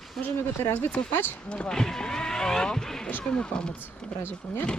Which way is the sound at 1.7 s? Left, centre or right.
Centre.